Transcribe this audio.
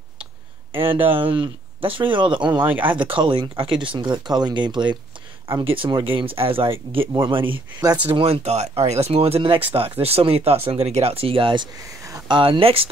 And that's really all the online. I have the culling. I could do some good culling gameplay. I'm gonna get some more games as I get more money. That's the one thought. All right, let's move on to the next thought. There's so many thoughts I'm gonna get out to you guys. Next